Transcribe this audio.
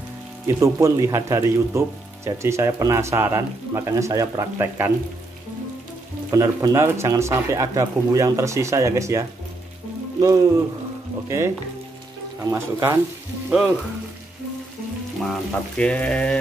Itu pun lihat dari YouTube, jadi saya penasaran, makanya saya praktekkan. Benar-benar jangan sampai ada bumbu yang tersisa ya guys ya. Oke, kita masukkan. Mantap guys.